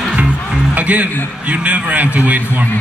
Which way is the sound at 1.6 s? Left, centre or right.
Right.